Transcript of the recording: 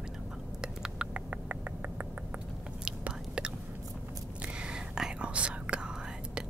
But I also got.